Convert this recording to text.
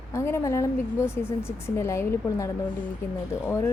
അങ്ങനെ Malayalam big boss season 6-ന്റെ ലൈവിൽ ഇപ്പോൾ നടന്നുകൊണ്ടിരിക്കുന്നത് ഓരോ.